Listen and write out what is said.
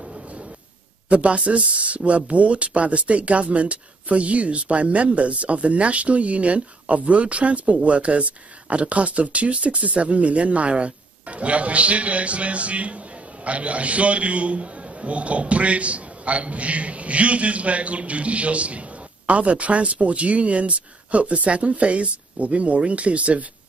The buses were bought by the state government for use by members of the National Union of Road Transport Workers at a cost of 267 million naira. We appreciate Your Excellency and we assure you we'll cooperate and use this vehicle judiciously. Other transport unions hope the second phase will be more inclusive.